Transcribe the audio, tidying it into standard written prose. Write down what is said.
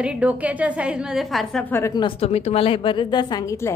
तरी डोक्याच्या साईजमध्ये फारसा फरक नसतो. मी तुम्हाला हे बरेचदा सांगितलं आहे.